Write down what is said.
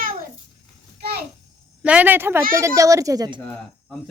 काय? नाही नाही, थांबा, त्याच्यात द्या, वरच्या ह्याच्यात. आमचं.